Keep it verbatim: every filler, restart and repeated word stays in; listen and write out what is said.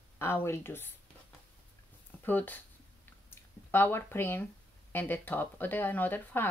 I will just put our print in the top of the another fabric.